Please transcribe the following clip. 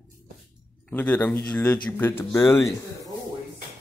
Look at him, he just let you pet the belly.